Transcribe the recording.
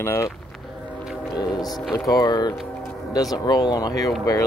Up because the car doesn't roll on a hill barely.